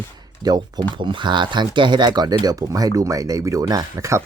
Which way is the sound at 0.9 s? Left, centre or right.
Right.